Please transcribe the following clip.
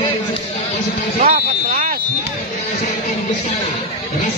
Wah, 14. Di sana.